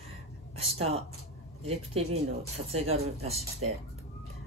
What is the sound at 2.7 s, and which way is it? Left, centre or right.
Speech, right.